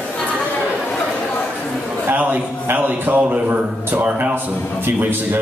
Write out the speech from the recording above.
Allie called over to our house a few weeks ago.